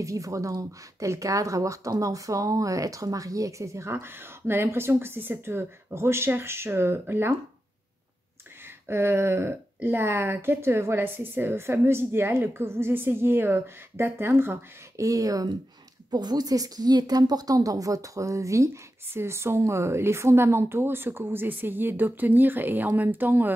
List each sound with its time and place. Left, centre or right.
0.0 s speech: right
8.8 s a woman's voice: right
15.0 s speech: right
16.1 s a woman's voice: right